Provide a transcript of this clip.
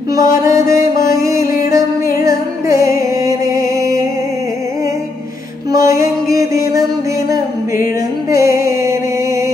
மனதை மயிலிடம் இழந்தேனே, மயங்கி தினம் தினம் விழுந்தேனே.